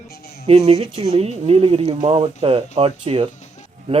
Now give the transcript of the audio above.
இந்நிகழ்ச்சிகளில் நீலகிரி மாவட்ட ஆட்சியர்.